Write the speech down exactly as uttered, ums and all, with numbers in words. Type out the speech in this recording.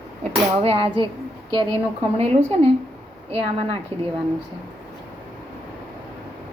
એટલે હવે આ જે કેરીનું ખમણેલું છે ને એ આમાં નાખી દેવાનું છે.